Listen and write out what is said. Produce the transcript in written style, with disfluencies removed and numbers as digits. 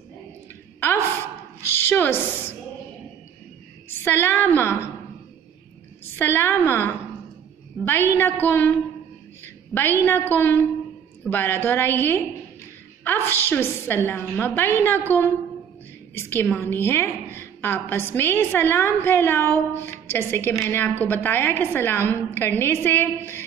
अफशुस सलामा सलामा बैनकुम बैनकुम। दोबारा दोहराइए, अफशुस सलामा बैनकुम। इसके मानी है आपस में सलाम फैलाओ। जैसे कि मैंने आपको बताया कि सलाम करने से।